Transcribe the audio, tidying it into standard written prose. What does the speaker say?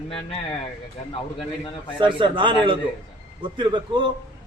Gun ಅವ್ರ ಗನ್ನಿಂದಾನೇ. Sir, ನಾನು ಹೇಳೋದು ಗೊತ್ತಿರಬೇಕು.